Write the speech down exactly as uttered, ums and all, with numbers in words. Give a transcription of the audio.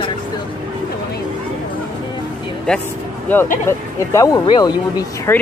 That are still. That's yo. But if that were real, you would be hurting.